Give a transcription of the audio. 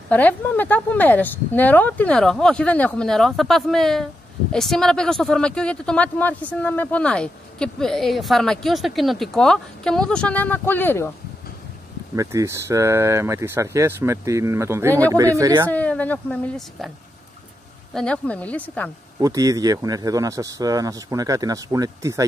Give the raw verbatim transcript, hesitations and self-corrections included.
Ρεύμα μετά από μέρες. Νερό, τι νερό; Όχι, δεν έχουμε νερό. Θα πάθουμε. Ε, σήμερα πήγα στο φαρμακείο γιατί το μάτι μου άρχισε να με πονάει. Και ε, φαρμακείο στο κοινοτικό και μου έδωσαν ένα κολλήριο. Με τις, ε, με τις αρχές, με, την, με τον Δήμο, με την περιφέρεια. Μιλήσει, δεν έχουμε μιλήσει καν. Δεν έχουμε μιλήσει καν. Ούτε οι ίδιοι έχουν έρθει εδώ να σας, να σας πούνε κάτι, να σας πούνε τι θα